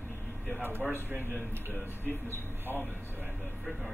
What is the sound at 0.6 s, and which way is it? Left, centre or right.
Speech, right.